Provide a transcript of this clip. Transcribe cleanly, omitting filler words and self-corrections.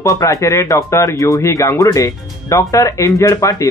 उपप्राचार्य doctor UV Gangurde, doctor MZ Patil.